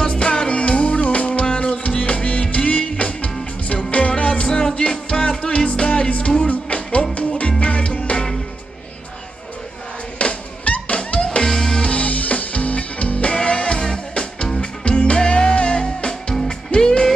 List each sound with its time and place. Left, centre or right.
0.0 s music: left
4.2 s music: left
10.2 s music: left
11.4 s music: centre
11.8 s music: left